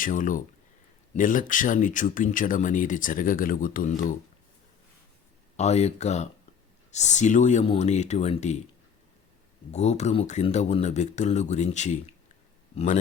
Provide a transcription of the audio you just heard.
విషయంలో నిర్లక్ష్యాన్ని చూపించడం అనేది జరగగలుగుతుందో, ఆ యొక్క సిలోయము అనేటువంటి గోపురము క్రింద ఉన్న వ్యక్తులను గురించి మన